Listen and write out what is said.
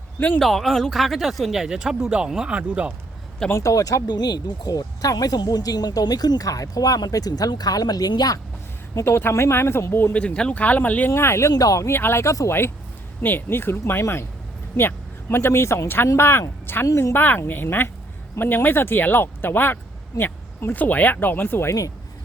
เรื่องดอกลูกค้าก็จะส่วนใหญ่จะชอบดูดอกเนาะดูดอก แต่บางโตชอบดูนี่ดูโขดถ้าไม่สมบูรณ์จริงบางโตไม่ขึ้นขายเพราะว่ามันไปถึงถ้าลูกค้าแล้วมันเลี้ยงยาก บางโตทำให้ไม้มันสมบูรณ์ไปถึงถ้าลูกค้าแล้วมันเลี้ยงง่าย เรื่องดอกนี่อะไรก็สวย นี่คือลูกไม้ใหม่ เนี่ยมันจะมีสองชั้นบ้าง ชั้นหนึ่งบ้างเนี่ยเห็นไหมมันยังไม่เสถียรหรอกแต่ว่าเนี่ยมันสวยอะดอกมันสวยนี่